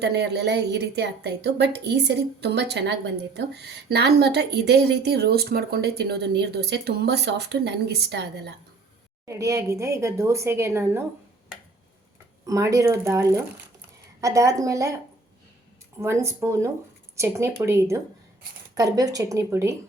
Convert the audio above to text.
ಇರಲಿಲ್ಲ, ಈ ರೀತಿ ಆಗ್ತಾಯಿತ್ತು. ಬಟ್ ಈ ಸರಿ ತುಂಬ ಚೆನ್ನಾಗಿ ಬಂದಿತ್ತು. ನಾನು ಮಾತ್ರ ಇದೇ ರೀತಿ ರೋಸ್ಟ್ ಮಾಡಿಕೊಂಡೇ ತಿನ್ನೋದು ನೀರು ದೋಸೆ. ತುಂಬ ಸಾಫ್ಟು, ನನಗಿಷ್ಟ ಆಗಲ್ಲ. ರೆಡಿಯಾಗಿದೆ. ಈಗ ದೋಸೆಗೆ ನಾನು ಮಾಡಿರೋ ದಾಲು, ಅದಾದಮೇಲೆ 1 ಸ್ಪೂನು ಚಟ್ನಿ ಪುಡಿ, ಇದು ಕರ್ಬೇವು ಚಟ್ನಿ ಪುಡಿ.